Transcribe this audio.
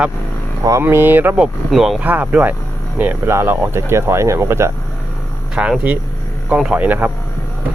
ครับพร้อมมีระบบหน่วงภาพด้วยเนี่ยเวลาเราออกจากเกียร์ถอยเนี่ยมันก็จะ ค้างที่กล้องถอยนะครับ